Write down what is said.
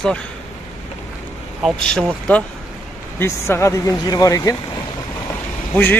Dostlar, 60 jıllıqta Bes saǵa degen jer bar eken. Bul jer.